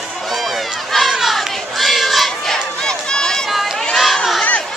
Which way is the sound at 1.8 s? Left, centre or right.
Centre.